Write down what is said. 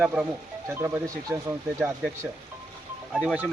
प्रमुख, छत्रपती शिक्षण संस्थेचे अध्यक्ष, आदिवासी.